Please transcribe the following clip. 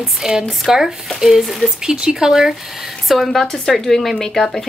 And scarf is this peachy color. So I'm about to start doing my makeup. I think.